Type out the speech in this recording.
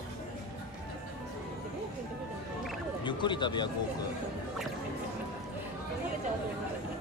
ゆっくり食べや、ゴーくん。